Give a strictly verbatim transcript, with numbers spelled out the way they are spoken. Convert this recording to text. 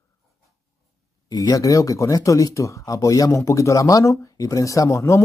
Y ya creo que con esto listo. Apoyamos un poquito la mano y prensamos, no